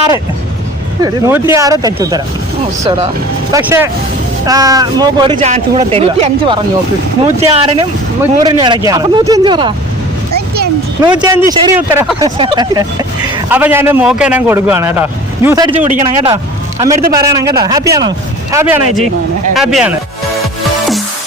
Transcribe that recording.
6. 106 തെറ്റുത്തരം. പക്ഷെ മോക്ക് ഒരു ചാൻസ് കൂടെ തരിക. 105 പറഞ്ഞു നോക്ക്. 106-നും 100-നും ഇടയ്ക്കാണ്. അപ്പൊ 105 പറ. 105 ശരി ഉത്തരം. അപ്പൊ ഞാൻ മോക്ക് ഞാൻ കൊടുക്കുവാണ് കേട്ടോ. ജ്യൂസ് അടിച്ച് കുടിക്കണം കേട്ടോ. അമ്മയടുത്ത് പറയണം കേട്ടോ. ഹാപ്പിയാണോ? ഹാപ്പിയാണോ ചേച്ചി? ഹാപ്പിയാണ്.